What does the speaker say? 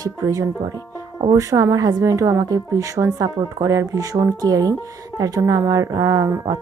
প্রয়োজন পড়ে। অবশ্য আমার হাজব্যান্ডও আমাকে ভীষণ সাপোর্ট করে আর ভীষণ কেয়ারিং, তার জন্য আমার।